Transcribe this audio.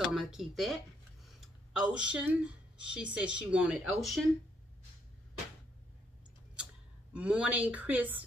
So I'm going to keep that. Ocean. She said she wanted Ocean. Morning Crisp.